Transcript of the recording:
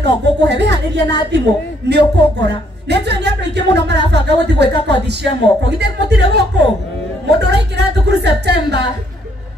Ĩno ngũkũhe wĩharĩrie na thimũ nĩ ũkũngora. Nĩ njũĩ nĩ andũ aingĩ mũno marabanga gũthiĩ gwĩka kothi cia moko. Githĩ mũtirĩ gũkũ? Mũndũ ũraingĩra thukuru September.